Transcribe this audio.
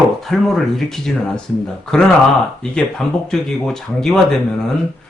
탈모를 일으키지는 않습니다. 그러나 이게 반복적이고 장기화되면은